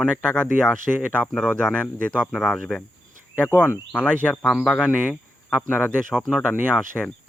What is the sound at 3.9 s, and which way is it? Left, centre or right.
Speech, left.